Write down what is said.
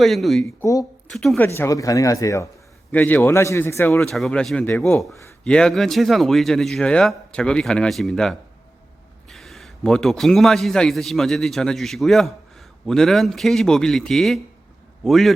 정도 있고 투톤까지 작업이 가능하세요. 그러니까 이제 원하시는 색상으로 작업을 하시면 되고 예약은 최소한 5일 전에 주셔야 작업이 가능하십니다. 뭐 또 궁금하신 사항 있으시면 언제든지 전화 주시고요. 오늘은 KG 모빌리티 All New.